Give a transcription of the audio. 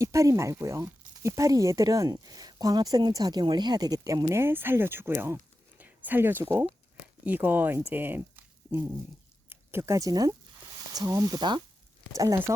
이파리 말고요. 이파리 얘들은 광합성 작용을 해야 되기 때문에 살려주고요. 살려주고 이거 이제 곁가지는 전부 다 잘라서.